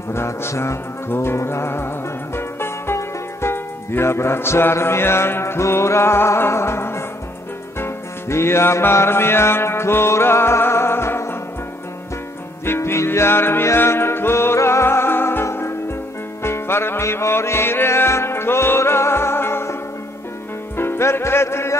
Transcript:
Braccia ancora, di abbracciarmi ancora, di amarmi ancora, di pigliarmi ancora, farmi morire ancora, perché ti